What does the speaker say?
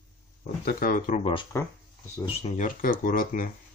Вот такая вот рубашка. Достаточно яркая, аккуратная.